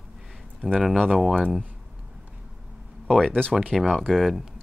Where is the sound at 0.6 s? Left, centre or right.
Left.